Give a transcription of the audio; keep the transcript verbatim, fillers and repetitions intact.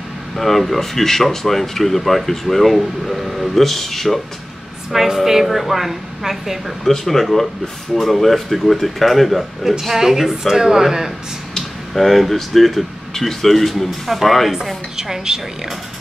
Uh, I've got a few shirts lying through the back as well. Uh, this shirt. It's my uh, favorite one. My favorite one. This one I got before I left to go to Canada. And it's the tag is still got the tag on still on it. And it's dated two thousand and five. I'll bring this in to try and show you.